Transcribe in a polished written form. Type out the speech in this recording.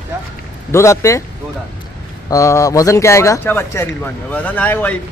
दो दांत पे? दो दांत। वजन क्या आएगा? अच्छा बच्चा है रिजवान में, वजन आएगा वही।